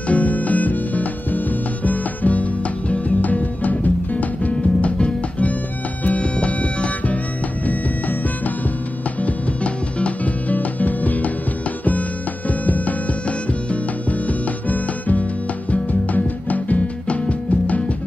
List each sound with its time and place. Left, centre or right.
0.1 s music: left
7.6 s music: left
9.2 s music: left
12.4 s music: left